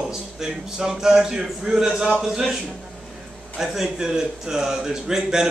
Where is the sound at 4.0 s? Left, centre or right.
Centre.